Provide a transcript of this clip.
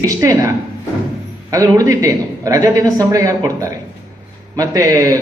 ಇಷ್ಟೇನಾ? ಅದ್ರ ಉಳಿದಿದ್ದೇನು? ರಜಾ ದಿನ ಸಂಬಳ ಯಾರು ಕೊಡ್ತಾರೆ? ಮತ್ತೆ?